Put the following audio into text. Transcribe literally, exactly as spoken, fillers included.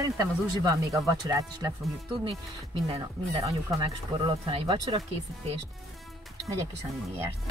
Szerintem az Uzsival még a vacsorát is le fogjuk tudni. Minden, minden anyuka megspórol otthon egy vacsorakészítést. Megyek is a Niniért.